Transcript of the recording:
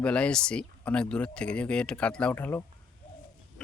বেলায় এসেছি অনেক দূরের থেকে, যে একটা কাতলা উঠালো।